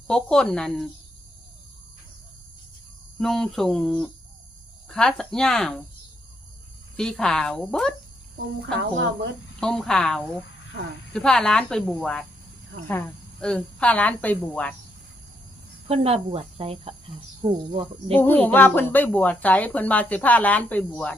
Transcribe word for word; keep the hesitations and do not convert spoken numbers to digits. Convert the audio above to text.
หกคนนั่น นุ่งสูง ขายาว สีขาวเบิด อมขาวว่าเบิด ห่มขาว ค่ะ สิพาร้านไปบวช ค่ะ เออพาร้านไปบวช เพิ่นมาบวชไสค่ะค่ะหูบ่ได้ บ่ฮู้ คุยกัน ว่าเพิ่นไปบวชไสเพิ่นมาสิพาร้านไปบวช